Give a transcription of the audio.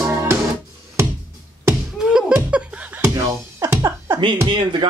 You know, me and the guy.